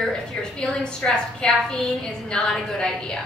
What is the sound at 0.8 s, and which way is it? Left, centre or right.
A woman's voice, centre.